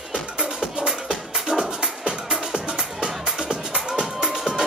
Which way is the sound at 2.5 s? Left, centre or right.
Right.